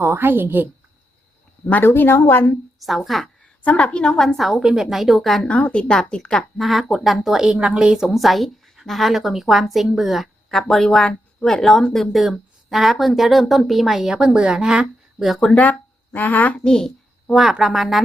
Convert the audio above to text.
อให้เฮงๆมาดูพี่น้องวันเสาร์ค่ะสำหรับพี่น้องวันเสาร์เป็นแบบไหนดูกันเอ้าติดดาบติดกับนะคะ กดดันตัวเองลังเลสงสัยนะคะ แล้วก็มีความเซ็งเบื่อกับบริวารแวดล้อมเดิมๆนะคะ เพิ่งจะเริ่มต้นปีใหม่อย่าเพิ่งเบื่อนะคะ เบื่อคนรักนะคะ นี่ว่าประมาณนั้น